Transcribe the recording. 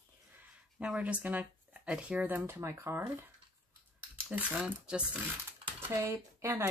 Now we're just going to adhere them to my card. This one, just some tape, and I